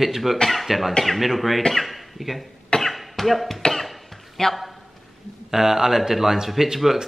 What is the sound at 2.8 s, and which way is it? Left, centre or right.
Cough, centre.